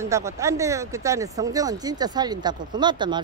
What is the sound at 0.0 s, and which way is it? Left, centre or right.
Speech, centre.